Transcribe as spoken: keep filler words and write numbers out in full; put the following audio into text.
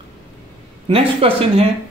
Next question है।